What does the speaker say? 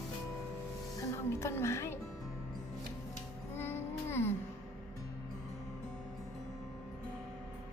ข้างนอกมีต้นไม้